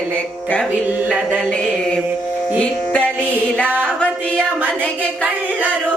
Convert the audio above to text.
ಲೆಕ್ಕವಿಲ್ಲದಲೇ. ಇತ್ತ ಲೀಲಾವತಿಯ ಮನೆಗೆ ಕಳ್ಳರು.